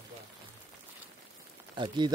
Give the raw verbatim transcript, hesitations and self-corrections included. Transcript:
Aquí.